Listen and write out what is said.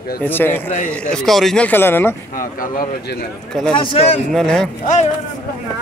अच्छा, इसका original colour है ना? हाँ, colour original. Colour इसका ओरिजिनल है।